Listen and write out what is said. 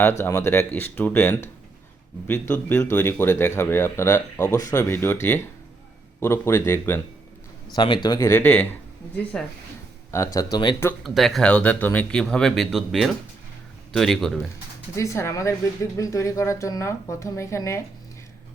আজ আমাদের এক স্টুডেন্ট বিদ্যুৎ বিল তৈরি করে দেখাবে। আপনারা অবশ্যই ভিডিওটি পুরোপুরি দেখবেন। সামি, তুমি কি রেডি? জি স্যার। আচ্ছা, তুমি একটু দেখাও যে তুমি কিভাবে বিদ্যুৎ বিল তৈরি করবে। জি স্যার, আমাদের বিদ্যুৎ বিল তৈরি করার জন্য প্রথমে এখানে